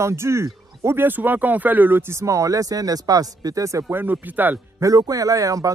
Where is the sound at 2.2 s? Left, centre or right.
Right.